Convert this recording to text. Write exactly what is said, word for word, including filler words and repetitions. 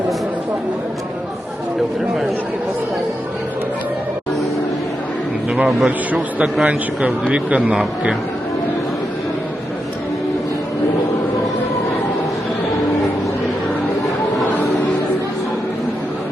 Ти отримаєш? Два борщу в стаканчиках, дві канапки.